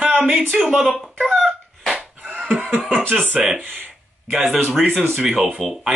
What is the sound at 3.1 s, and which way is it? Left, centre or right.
Speech, centre.